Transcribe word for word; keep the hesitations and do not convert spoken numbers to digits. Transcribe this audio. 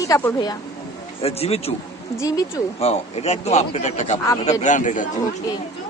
কি কাপড় ভাইয়া? এটা জিমিচু। জিমিচু। হ্যাঁ, এটা একদম আপডেট একটা কাপড়, এটা ব্র্যান্ড, এটা জিমিচু। ওকে।